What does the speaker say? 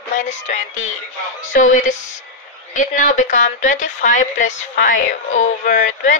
Minus 20. So it now become 25 plus 5 over 20.